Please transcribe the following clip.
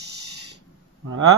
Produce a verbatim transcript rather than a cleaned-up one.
Voilà.